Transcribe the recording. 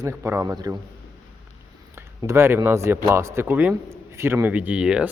Різних параметрів. Двері в нас є пластикові, фірми VDS.